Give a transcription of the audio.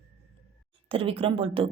तर विक्रम बोलतो.